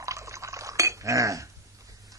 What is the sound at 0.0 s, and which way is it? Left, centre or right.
Clink, right.